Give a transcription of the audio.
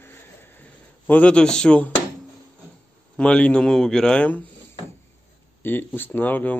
Вот эту всю малину мы убираем и устанавливаем.